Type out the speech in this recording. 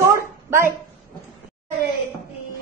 छोड़, बाय।